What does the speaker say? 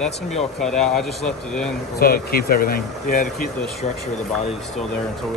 That's gonna be all cut out. I just left it in. So it keeps everything. Yeah, to keep the structure of the body still there until we